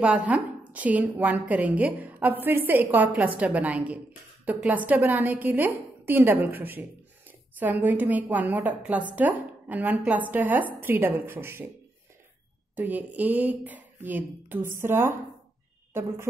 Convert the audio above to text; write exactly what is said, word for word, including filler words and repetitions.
बाद हम chain one करेंगे। अब फिर से एक और क्लस्टर बनाएंगे। तो क्लस्टर बनाने के लिए तीन double crochet. So I am going to make one more cluster and one cluster has three double crochet. तो ये एक, ये दूसरा डबल।